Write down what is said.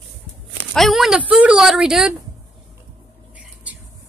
I won the food lottery, dude.